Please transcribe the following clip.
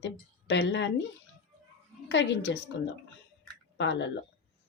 బెల్లాన్ని కరిగించేసుకుందాం పాలల్లో.